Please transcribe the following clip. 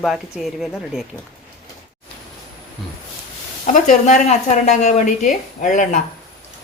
ബാക്കി ചേരുവയെല്ലാം റെഡിയാക്കി വെക്കാം. അപ്പോൾ ചെറുനാരങ്ങ അച്ചാറുണ്ടാക്കാൻ വേണ്ടിയിട്ട് എള്ളെണ്ണ.